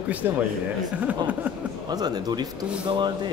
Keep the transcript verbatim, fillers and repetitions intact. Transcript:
してもいいね。ままずはね、ドリフト側で。